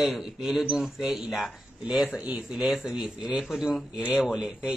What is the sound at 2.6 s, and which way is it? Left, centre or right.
Speech, centre.